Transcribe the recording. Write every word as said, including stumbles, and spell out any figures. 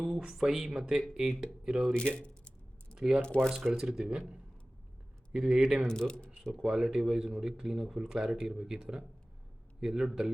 Five ಮತ್ತು eight ಇರೋರಿಗೆ clear quartz ಕಳಿಸಿರ್ತೀವಿ. ಇದು eight M ಎಮ್ದು. So quality wise ನೋಡಿ, ಕ್ಲೀನಾಗಿ ಫುಲ್ ಕ್ಲಾರಿಟಿ ಇರಬೇಕು. ಈ ಥರ ಎಲ್ಲೂ ಡಲ್.